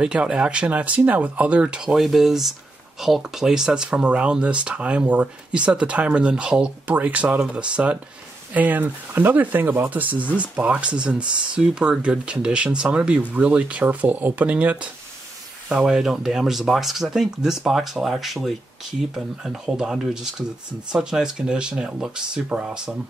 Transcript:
Breakout action. I've seen that with other ToyBiz Hulk playsets from around this time where you set the timer and then Hulk breaks out of the set. And another thing about this is this box is in super good condition, so I'm going to be really careful opening it. That way I don't damage the box, because I think this box I'll actually keep and hold on to it just because it's in such nice condition and it looks super awesome.